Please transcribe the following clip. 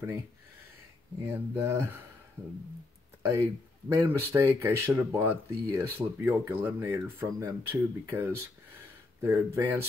And I made a mistake. I should have bought the slip yoke eliminator from them too, because their advanced